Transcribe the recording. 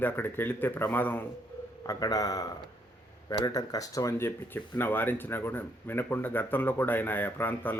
అక్కడికి వెళితే ప్రమాదం, అక్కడ వెళ్ళటం కష్టం అని చెప్పి చెప్పినా వారించినా కూడా వినకుండా గతంలో కూడా ఆయన ఆయా ప్రాంతాల్లో.